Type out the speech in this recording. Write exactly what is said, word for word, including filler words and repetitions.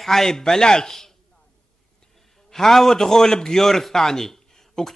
حاي ببلاش. هاود غولب جيور ثاني.